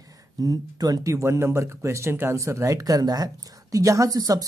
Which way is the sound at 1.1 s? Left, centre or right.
Right.